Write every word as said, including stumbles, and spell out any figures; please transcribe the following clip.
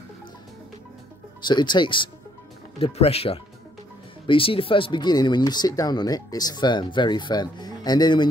So it takes the pressure. But you see the first beginning, when you sit down on it, it's firm, very firm. And then when